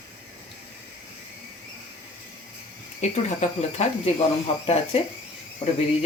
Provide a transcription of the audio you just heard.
একটু ঢাকা খুলে থাক, যে গরম ভাবটা আছে ওটা বেরিয়ে।